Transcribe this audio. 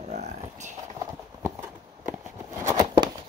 All right.